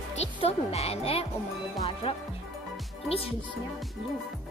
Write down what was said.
Ti to mene omalovažavaš? Ti misliš da sam ja lud?